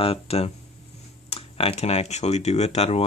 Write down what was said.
That I can actually do it.